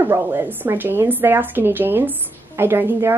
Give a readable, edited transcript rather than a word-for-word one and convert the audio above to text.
Rollers, my jeans. They are skinny jeans. I don't think they're